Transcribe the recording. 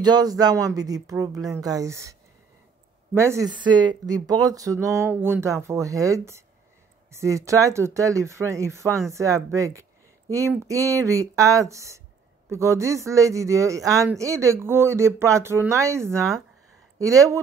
Just that one be the problem, guys. Mercy say the bottle no wound am for head. Say try to tell a friend, a fan say abeg, him react because this lady dey and he dey go dey patronize her. E dey even.